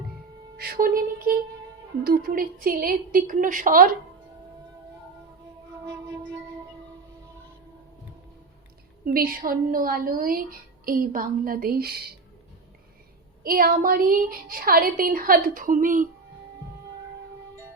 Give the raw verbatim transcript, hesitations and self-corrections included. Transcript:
শোনেনি কি দুপুরে চিলের তীক্ষ্ণ স্বর? বিষণ্ণ আলোয় এই বাংলাদেশ, এ আমারই সাড়ে তিন হাত ভূমি।